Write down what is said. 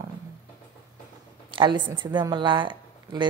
I listen to them a lot.